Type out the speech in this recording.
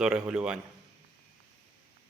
До регулювання.